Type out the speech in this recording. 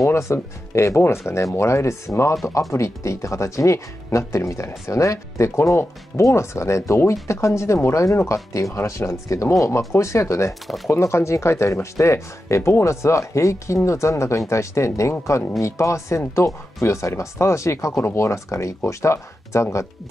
ボーナスがね、もらえるスマートアプリっていった形になってるみたいですよね。で、このボーナスがね、どういった感じでもらえるのかっていう話なんですけども、まあ、公式サイトね、こんな感じに書いてありまして、ボーナスは平均の残高に対して年間2%付与されます。ただし、過去のボーナスから移行した残